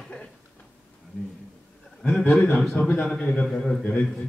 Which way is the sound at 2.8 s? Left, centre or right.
Left.